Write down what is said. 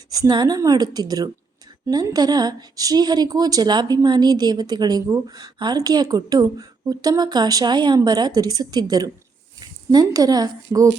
ಸ್ನಾನ ಮಾಡುತ್ತಿದ್ದರು. ನಂತರ ಶ್ರೀಹರಿಗೂ ಜಲಾಭಿಮಾನಿ ದೇವತೆಗಳಿಗೂ ಅರ್ಘ್ಯ ಕೊಟ್ಟು ಉತ್ತಮ ಕಾಷಾಯಾಂಬರ ಧರಿಸುತ್ತಿದ್ದರು. ನಂತರ.